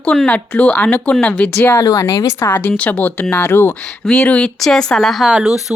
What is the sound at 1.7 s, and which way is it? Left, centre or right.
Speech, left.